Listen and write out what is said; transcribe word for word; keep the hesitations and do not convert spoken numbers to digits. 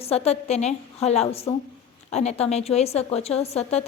સતત તેને હલાવશું અને તમે જોઈ શકો છો, સતત.